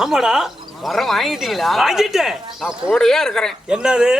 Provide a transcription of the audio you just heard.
ஆமாடா. வரம் வாங்கிட்டீங்களா? வாங்கிட்டேன். நான் கூடயே இருக்கிறேன். என்னது?